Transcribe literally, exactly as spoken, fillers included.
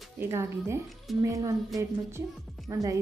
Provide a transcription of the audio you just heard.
ಈಗಾಗಿದೆ. ಮೇಲೆ ಒಂದು ಪ್ಲೇಟ್ ಮುಚ್ಚಿ ಒಂದು ಐದು.